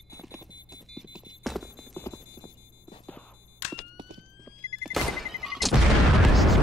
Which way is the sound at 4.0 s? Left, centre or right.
Centre.